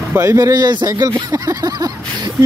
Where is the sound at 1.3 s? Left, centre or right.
Right.